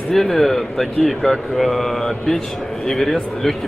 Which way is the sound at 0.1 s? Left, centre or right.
Centre.